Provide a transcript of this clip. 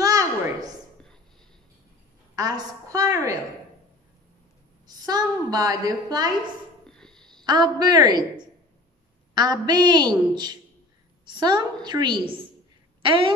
Flowers, a squirrel, some butterflies, a bird, a bench, some trees, and